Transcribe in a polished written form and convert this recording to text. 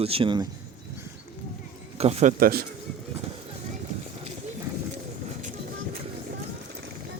Зачинений. Кафе теж.